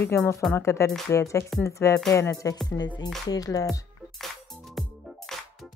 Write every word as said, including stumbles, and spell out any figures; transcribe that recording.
Videomu sona kadar izleyeceksiniz ve beğeneceksiniz. İyi seyirler.